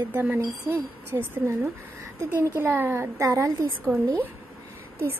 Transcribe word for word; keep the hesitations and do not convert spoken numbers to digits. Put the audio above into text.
చేద్దామనేసి చేస్తున్నాను. అయితే దీనికి ఇలా దారాలు తీసుకోండి. తీసుకు.